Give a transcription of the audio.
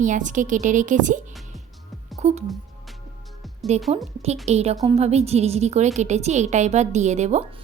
পেঁয়াজকে কেটে রেখেছি। খুব দেখুন ঠিক এই রকমভাবেই ঝিরিঝিরি করে কেটেছি, এটা এবার দিয়ে দেব।